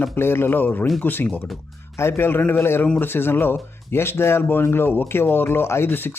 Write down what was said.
ప్లేయర్లలో రింకు సింగ్ ఒకడు. ఐపీఎల్ 2023 సీజన్లో యష్ దయాల్ బౌలింగ్లో ఒకే ఓవర్లో 5 సిక్స్.